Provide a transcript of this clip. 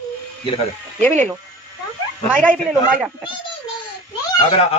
ये लिखा जाए। ये भी ले लो मायरा, ये भी ले लो मायरा। अगर।